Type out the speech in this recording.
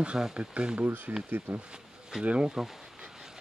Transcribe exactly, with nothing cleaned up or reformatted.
C'est un peu de paintball sur les tétons. Ça faisait longtemps.